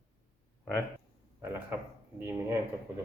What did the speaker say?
ไปละครับ ดีมีแฮงทุกผู้ทุก